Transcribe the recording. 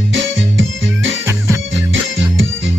(no speech)